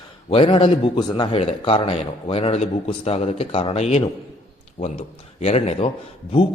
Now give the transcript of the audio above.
ವಯನಾಡಲ್ಲಿ ಭೂಕುಸಿತ ಹೇಳಿದೆ, ಕಾರಣ ಏನು? ವಯನಾಡಲ್ಲಿ ಭೂಕುಸಿತ ಆಗೋದಕ್ಕೆ ಕಾರಣ ಏನು? ಒಂದು. ಎರಡನೇದು, ಭೂ.